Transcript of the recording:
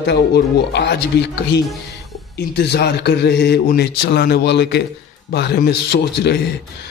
था और वो आज भी कहीं इंतज़ार कर रहे हैं, उन्हें चलाने वाले के बारे में सोच रहे हैं।